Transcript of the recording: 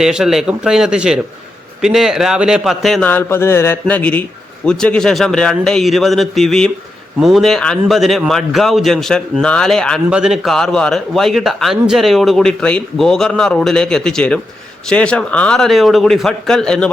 സ്റ്റേഷനിലേക്കും train എത്തിച്ചേരും. പിന്നെ രാവിലെ 10:40 രത്നഗിരി, ഉച്ചയ്ക്ക് ശേഷം 2:20 തിവിയും, 3:50 മഡ്ഗാവ് ജംഗ്ഷൻ, 4:50 കാർവാർ, വൈകിട്ട് 5:30 ട്രെയിൻ ഗോകർണ റോഡിലേക്ക് എത്തിച്ചേരും. ശേഷം 6:30 ഭട്കൽ എന്ന്